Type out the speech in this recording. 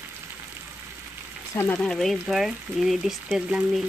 Sa mga river, dinidistill lang nila.